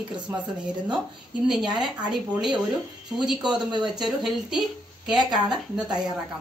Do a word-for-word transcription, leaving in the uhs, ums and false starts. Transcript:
Christmas നേരുന്നു. ഇന്ന് ഞാൻ അടിപൊളി ഒരു സൂചിക്കോതമ്പ് വെച്ചൊരു ഹെൽത്തി കേക്കാണ് ഇന്ന് തയ്യാറാക്കാൻ.